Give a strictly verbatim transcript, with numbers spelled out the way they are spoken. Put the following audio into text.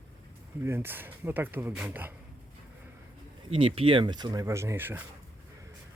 Więc no tak to wygląda. I nie pijemy, co najważniejsze.